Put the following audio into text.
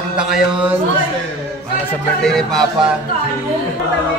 Punta ngayon para sa birthday ni Papa.